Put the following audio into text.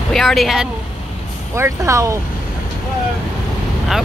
We already had, where's the hole?